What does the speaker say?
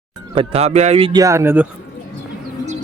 પછી ધાબે આવી ગયા અને.